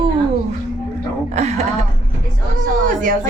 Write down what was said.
No. Oh, it's also ສຽວ.